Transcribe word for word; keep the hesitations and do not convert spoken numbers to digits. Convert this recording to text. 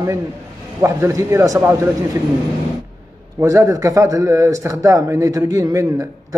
من واحد وثلاثين إلى سبعة وثلاثين بالمئة، وزادت كفاءة استخدام النيتروجين من.